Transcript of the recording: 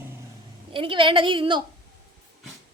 എനിക്ക് വേണ്ട, നീ തിന്നോ.